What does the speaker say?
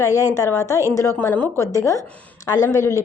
Fry అయిన తర్వాత ఇందులోకి మనము కొద్దిగా అల్లం వెల్లుల్లి.